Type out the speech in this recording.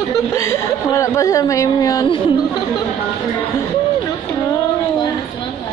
Wala pa siya ma-immune. Oh.